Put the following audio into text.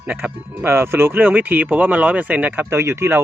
นะครับสรุปเรื่องวิถีผมว่ามัน100%นะครับแต่อยู่ที่เรา